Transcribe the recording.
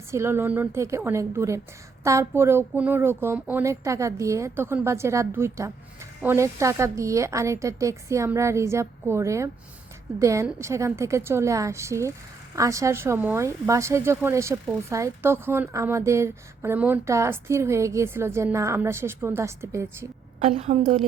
ছিল লন্ডন থেকে অনেক দূরে। তারপরেও কোনো রকম অনেক টাকা দিয়ে, তখন বাজে রাত 2টা, অনেক টাকা দিয়ে আরেকটা ট্যাক্সি আমরা রিজার্ভ করে দেন সেখান থেকে চলে আসি। আসার সময় বাসায় যখন এসে পৌঁছাই তখন আমাদের মানে মনটা স্থির হয়ে গিয়েছিল যে না, আমরা শেষ পর্যন্ত আসতে পেরেছি। আলহামদুলিল্লাহ।